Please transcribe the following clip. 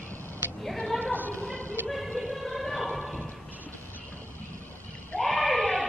You're gonna let go. Keep it, keep it, keep it, let go. There you